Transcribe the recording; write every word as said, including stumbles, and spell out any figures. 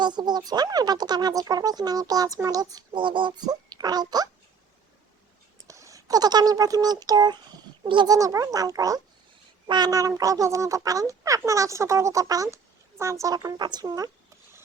রেখে দিয়েছিলাম, আর বাকিটা ভাজি করবো। এখানে আমি পেঁয়াজ মরিচ দিয়ে দিয়েছি কড়াইতে। তো এটাকে আমি প্রথমে একটু ভেজে নেব লাল করে, বা নরম করে ভেজে নিতে পারেন, বা আপনারা একসাথেও দিতে পারেন, যার যেরকম পছন্দ।